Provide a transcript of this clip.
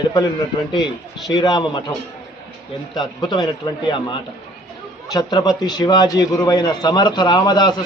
ఎడపల్లి ఉన్నటువంటి శ్రీరామ మఠం ఎంత అద్భుతమైనటువంటి ఆ మాట. ఛత్రపతి శివాజీ గురువైన సమర్థ రామదాస